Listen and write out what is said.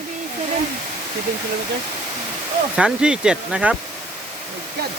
7 kilometers. ชั้นที่ 7 นะครับ My God.